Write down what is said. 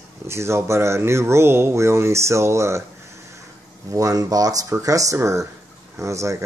And she's all, but a new rule, we only sell one box per customer. I was like,